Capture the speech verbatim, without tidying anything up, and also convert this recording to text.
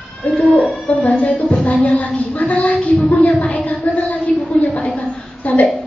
Itu pembaca itu bertanya lagi, mana lagi bukunya Pak Eka, mana lagi bukunya Pak Eka, sampai.